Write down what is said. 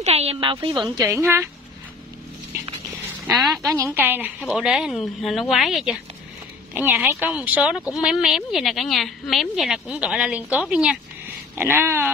Cây em bao phí vận chuyển ha. Đó, có những cây nè, cái bộ đế hình nó quái ghê chưa. Cả nhà thấy có một số nó cũng mém mém vậy nè cả nhà, mém vậy là cũng gọi là liền cốt đi nha. Nó.